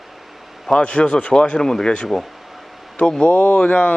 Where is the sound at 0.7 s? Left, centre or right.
Left.